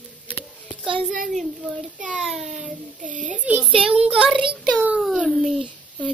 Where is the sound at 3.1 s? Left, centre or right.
Right.